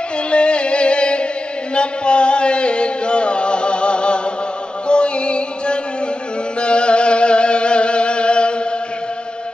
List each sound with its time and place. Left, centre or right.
0.3 s music: left